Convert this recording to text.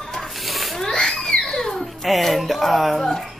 And